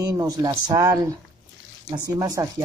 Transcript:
La sal, así masajear.